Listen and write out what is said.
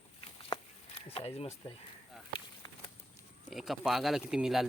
Size मस्त आहे. एका पागाला किती मिळाले.